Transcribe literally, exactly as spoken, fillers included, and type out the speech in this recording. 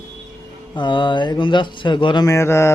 এখন জাস্ট গরমের।